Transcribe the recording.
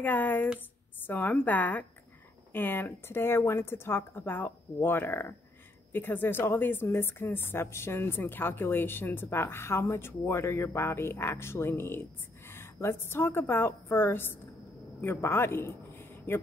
Hey guys, so I'm back, and today I wanted to talk about water because there's all these misconceptions and calculations about how much water your body actually needs. Let's talk about first your body. Your